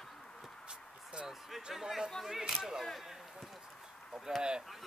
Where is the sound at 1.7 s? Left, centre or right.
Centre.